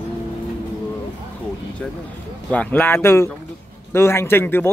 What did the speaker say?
Khổ chúng sinh. Vâng, là từ hành trình từ bố.